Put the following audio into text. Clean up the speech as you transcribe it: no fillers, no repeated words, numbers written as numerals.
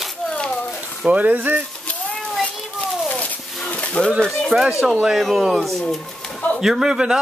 What is it? More labels. Those are special labels. You're moving up.